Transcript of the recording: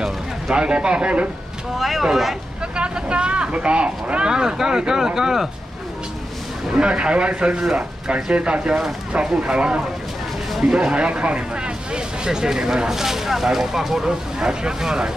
来500块了。无个，无个，加加加。不加，加了加了加了加了。那台湾生日啊，感谢大家照顾台湾那么久，以后还要靠你们，谢谢你们啊！来500块了，来小可来。